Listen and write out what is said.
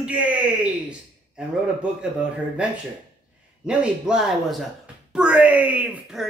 Days and wrote a book about her adventure. Nellie Bly was a brave person.